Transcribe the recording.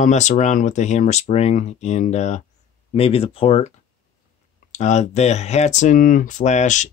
I'll mess around with the hammer spring and maybe the port. The Hatsan flash